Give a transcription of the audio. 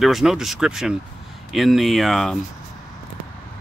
There was no description in the